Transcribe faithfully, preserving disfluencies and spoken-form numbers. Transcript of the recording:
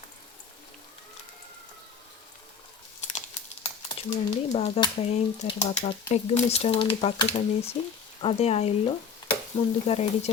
చూడండి, బాగా ఫ్రై అయిన తర్వాత ఎగ్ మిశ్రమాన్ని పక్కకు అనేసి అదే ఆయిల్లో ముందుగా రెడీ.